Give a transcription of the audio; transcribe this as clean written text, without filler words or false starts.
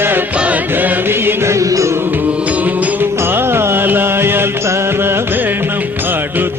പദവി നല്ലൂ. ആലായാൽ തറ വേണം.